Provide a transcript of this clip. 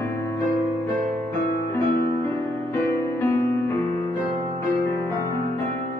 (no speech)